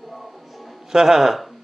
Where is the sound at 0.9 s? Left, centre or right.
Centre.